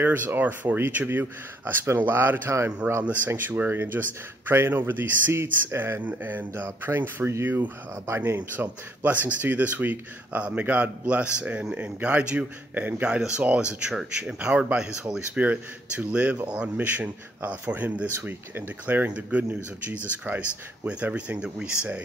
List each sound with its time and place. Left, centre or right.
0.0 s speech: right
8.4 s speech: right